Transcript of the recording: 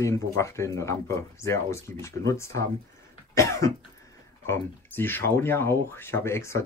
Wo Wachteln eine Rampe sehr ausgiebig genutzt haben. Sie schauen ja auch, ich habe extra